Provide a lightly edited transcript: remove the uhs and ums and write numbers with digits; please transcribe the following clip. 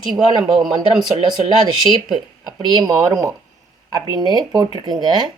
நம்ம மந்திரம் சொல்ல சொல்ல அது ஷேப்பு அப்படியே மாறுமா அப்படின்னு போட்டிருக்குங்க.